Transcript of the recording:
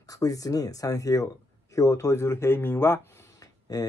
確実に賛成票を投じる平民は、